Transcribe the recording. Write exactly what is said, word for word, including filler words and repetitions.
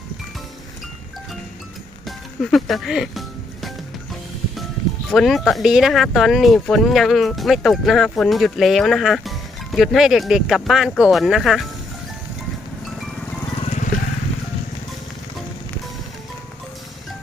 ฝนตกดีนะคะ ตอนนี้ฝนยังไม่ตกนะคะ ฝนหยุดแล้วนะคะ หยุดให้เด็กๆกลับบ้านก่อนนะคะ